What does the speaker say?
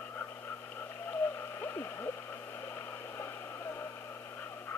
Hello.